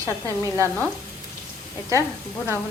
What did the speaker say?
সাথে মিলানো। এটা ভুনা।